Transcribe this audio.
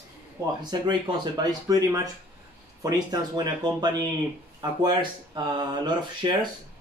Well, it's a great concept, but it's pretty much, for instance, when a company acquires a lot of shares.